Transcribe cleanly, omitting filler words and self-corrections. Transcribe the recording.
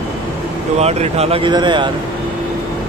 Toward Rithala किधर है यार?